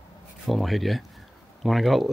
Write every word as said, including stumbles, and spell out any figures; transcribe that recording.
Follow my head, yeah? When I got